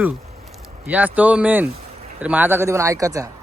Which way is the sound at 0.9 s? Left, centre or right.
Centre.